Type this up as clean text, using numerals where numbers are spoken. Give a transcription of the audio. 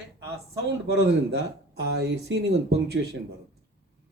ಆ ಸೌಂಡ್ ಬರೋದ್ರಿಂದ ಈ ಸೀನಿಗೆ ಒಂದು ಪಂಕ್ಚುಯೇಷನ್ ಬರುತ್ತೆ.